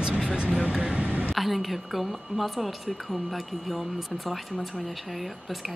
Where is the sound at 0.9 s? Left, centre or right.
Right.